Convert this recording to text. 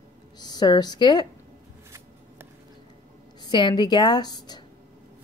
Surskit, Sandygast,